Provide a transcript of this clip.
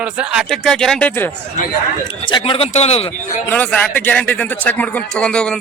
ನೋಡಿ ಸರ್, ಆಟಕ್ಕೆ ಗ್ಯಾರಂಟಿ ಐತ್ರಿ, ಚೆಕ್ ಮಾಡ್ಕೊಂಡು ತಗೊಂಡ್ ಹೋಗುದು. ನೋಡ ಸರ್, ಆಟಕ್ಕೆ ಗ್ಯಾರಂಟಿ ಐತಿ ಅಂತ ಚೆಕ್ ಮಾಡ್ಕೊಂಡು ತಗೊಂಡ್ ಹೋಗೋದು.